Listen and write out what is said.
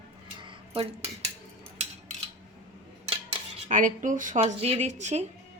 আর একটু সস দিয়ে দিচ্ছি।